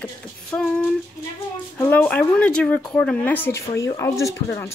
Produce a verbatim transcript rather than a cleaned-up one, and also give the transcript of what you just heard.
Up the phone. Hello, I wanted to record a message for you. I'll just put it on.